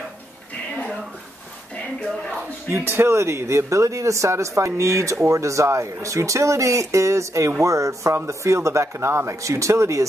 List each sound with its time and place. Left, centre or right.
2.7 s speech: right